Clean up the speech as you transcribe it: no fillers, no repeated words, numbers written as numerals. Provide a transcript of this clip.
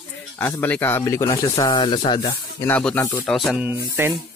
Balik kakabili ko lang siya sa Lazada. Inabot ng 2010.